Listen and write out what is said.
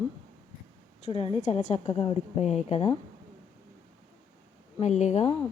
చూడండి, చాలా చక్కగా ఉడికిపోయాయి కదా. మెల్లిగా.